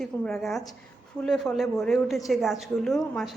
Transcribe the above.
কুমড়া গাছ ফুলে ফলে ভরে উঠেছে গাছগুলো।